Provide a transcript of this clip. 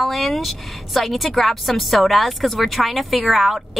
Challenge. So I need to grab some sodas because we're trying to figure out